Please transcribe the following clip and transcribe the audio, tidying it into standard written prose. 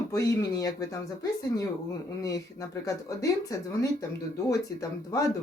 По імені, як ви там записані у них, наприклад, один — це дзвонить там до доці, там два до